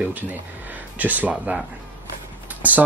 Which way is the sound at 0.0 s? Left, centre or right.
Right.